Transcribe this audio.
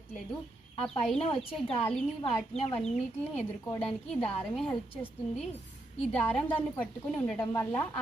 లేదు. ఆ పైన వచ్చే గాలిని వాటిని అవన్నిటిని ఎదుర్కోవడానికి ఈ దారమే హెల్ప్ చేస్తుంది. ఈ దారం దాన్ని పట్టుకుని ఉండటం వల్ల.